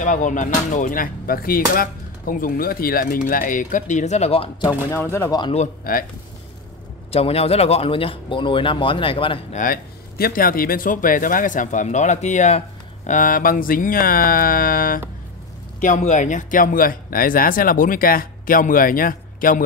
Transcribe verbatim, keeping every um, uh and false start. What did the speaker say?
Bao gồm là năm nồi như này, và khi các bác không dùng nữa thì lại mình lại cất đi, nó rất là gọn, chồng vào nhau nó rất là gọn luôn. Đấy, chồng vào nhau rất là gọn luôn nhá. Bộ nồi năm món như này các bác này. Đấy. Tiếp theo thì bên shop về cho bác cái sản phẩm đó là cái uh, băng dính uh, keo mười nhá, keo mười. Đấy, giá sẽ là bốn mươi k, keo mười nhá, keo mười.